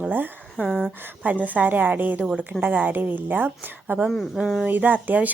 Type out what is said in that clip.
നിങ്ങൾ പഞ്ചസാര ആഡ് ചെയ്ത് കൊടുക്കേണ്ട കാര്യമില്ല. അപ്പം ഇത് അത്യാവശ്യം.